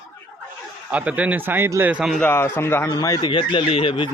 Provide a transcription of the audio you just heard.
आता त्यांनी सांगितलंय, समजा समजा आम्ही माहिती घेतलेली हे.